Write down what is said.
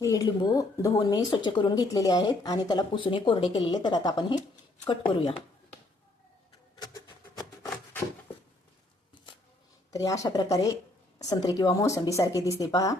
हे लिंबू धुवून मी स्वच्छ करून घेतलेले आहेत आणि त्याला पुसून हे कोरडे केलेले. तर आता आपण हे कट करूया. तर या अशा प्रकारे संत्री किंवा मोसंबीसारखे दिसते पहा.